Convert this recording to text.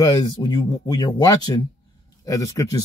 Because when you're watching, as the scriptures